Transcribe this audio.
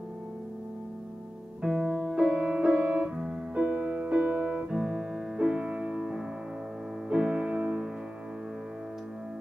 (no speech)